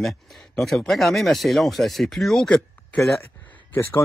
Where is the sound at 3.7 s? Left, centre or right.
Left.